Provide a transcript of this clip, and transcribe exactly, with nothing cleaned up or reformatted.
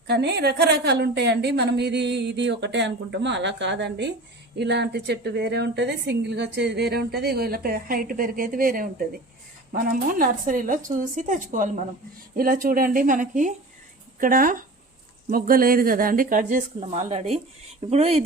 కానీ రకరకాలు ఉంటాయండి. మనం ఇది ఇది ఒకటే అనుకుంటాము, అలా కాదండి. ఇలాంటి చెట్టు వేరే ఉంటుంది, సింగిల్గా వచ్చేది వేరే ఉంటుంది, ఇలా హైట్ పెరిగేది వేరే ఉంటుంది. మనము నర్సరీలో చూసి తెచ్చుకోవాలి మనం. ఇలా చూడండి, మనకి ఇక్కడ మొగ్గ లేదు కదా అండి, కట్ చేసుకున్నాం ఆల్రెడీ. ఇప్పుడు ఇది.